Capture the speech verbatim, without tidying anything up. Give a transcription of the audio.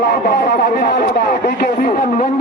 Season ಒಂದು.